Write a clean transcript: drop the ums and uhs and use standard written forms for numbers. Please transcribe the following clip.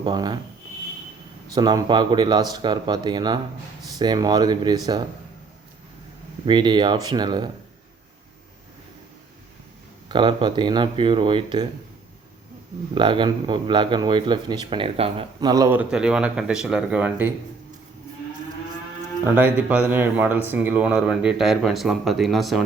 கொடுப்பாங்க. ஸோ நம்ம பார்க்கக்கூடிய லாஸ்ட் கார் பார்த்தீங்கன்னா same Maruti Brezza VDI optional. Colour பார்த்தீங்கன்னா pure white, black and ஒயிட்டில் ஃபினிஷ் பண்ணியிருக்காங்க. நல்ல ஒரு தெளிவான கண்டிஷனில் இருக்க வண்டி. 2017 model, single owner வண்டி. டயர் பாயிண்ட்ஸ்லாம் பார்த்தீங்கன்னா 70.